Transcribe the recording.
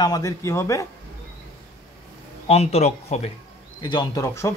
আমাদের কি হবে? অন্তরক হবে। এই যে অন্তরক সহগ।